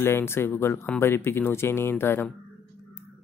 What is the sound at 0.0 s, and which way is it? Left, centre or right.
Speech, left.